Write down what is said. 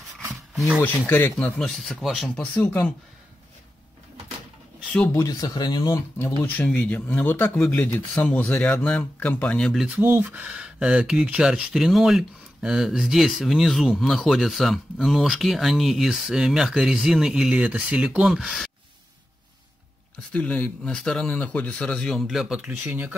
Не очень корректно относятся к вашим посылкам. Все будет сохранено в лучшем виде. Вот так выглядит само зарядное. Компания Blitzwolf, Quick Charge 3.0. Здесь внизу находятся ножки, они из мягкой резины или это силикон. С тыльной стороны находится разъем для подключения.